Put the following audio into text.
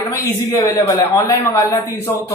में easily available है, online मंगा लेना 300।